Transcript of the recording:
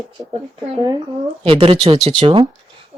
ఎదురుచూచుచు.